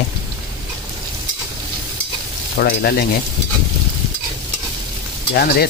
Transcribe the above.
थोड़ा हिला लेंगे, ध्यान रहे।